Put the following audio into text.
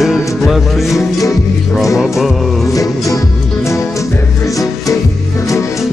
His blessings from above.